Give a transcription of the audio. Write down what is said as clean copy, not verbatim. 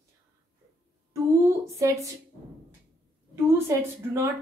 Two sets do not.